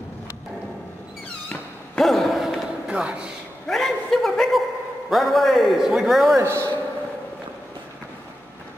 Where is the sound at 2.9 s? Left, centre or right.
Centre.